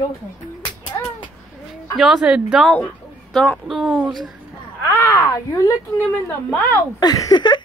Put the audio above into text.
Joseph, don't lose. Ah, you're licking him in the mouth.